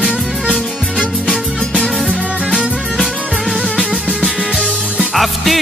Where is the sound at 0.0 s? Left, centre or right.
Centre.